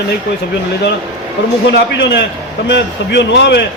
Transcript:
નહીં કોઈ સભ્યોને લઈ જવાના. પ્રમુખોને આપી દો ને તમે, સભ્યો ન આવે.